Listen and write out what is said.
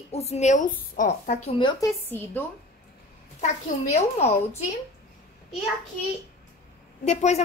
Os meus, ó, tá aqui o meu tecido, tá aqui o meu molde, e aqui, depois eu